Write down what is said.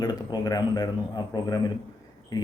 പങ്കെടുത്ത പ്രോഗ്രാം ഉണ്ടായിരുന്നു. ആ പ്രോഗ്രാമിലും എനിക്ക്.